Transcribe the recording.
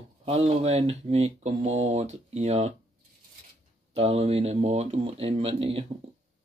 Halloween viikko mode ja talvinen mode, mutta en mä tiedä.